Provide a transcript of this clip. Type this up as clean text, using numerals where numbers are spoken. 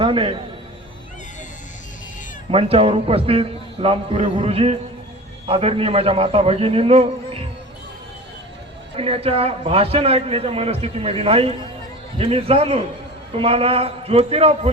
मंचावर उपस्थित लामतुरे गुरुजी, आदरणीय माझ्या माता भगिनींनो, ऐकण्याच्या भाषण ऐकण्याच्या मनस्थितीमध्ये नाही हे मी जाणून तुम्हाला ज्योतिराव फुले.